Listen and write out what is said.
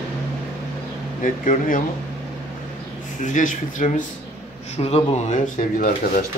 Net görünüyor mu? Süzgeç filtremiz şurada bulunuyor sevgili arkadaşlar.